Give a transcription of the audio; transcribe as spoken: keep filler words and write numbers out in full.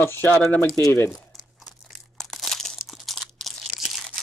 Shot at a McDavid.